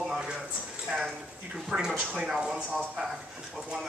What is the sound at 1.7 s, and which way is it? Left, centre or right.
Speech, centre.